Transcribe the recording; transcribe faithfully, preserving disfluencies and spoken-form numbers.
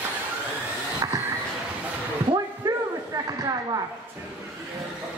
Point two of a second that lap.